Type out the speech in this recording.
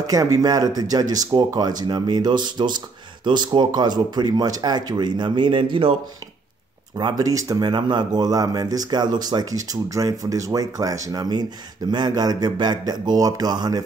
I can't be mad at the judges' scorecards, you know what I mean? Those scorecards were pretty much accurate, you know what I mean? And, you know, Robert Easter, man, I'm not gonna lie, man. This guy looks like he's too drained for this weight class, you know what I mean? The man gotta get back, go up to 100.